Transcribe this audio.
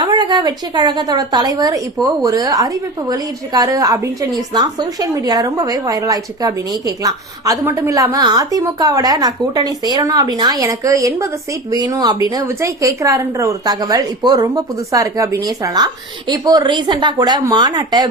தமிழக வெற்றி கழகத்தோட தலைவர் இப்போ ஒரு அறிவிப்பு வெளியிட்டிருக்காரு அப்படின்ற நியூஸ் தான் சோசியல் மீடியால ரொம்பவே வைரல் ஆயிட்டு இருக்கு அப்படின்னு கேட்கலாம். அது மட்டும் இல்லாம அதிமுகவோட நான் கூட்டணி சேரணும் அப்படின்னா எனக்கு 80 சீட் வேணும் அப்படின்னு விஜய் கேட்கிறாருன்ற ஒரு தகவல் இப்போ ரொம்ப புதுசா இருக்கு அப்படின்னே சொல்லலாம். இப்போ ரீசெண்டா கூட மாநாட்டை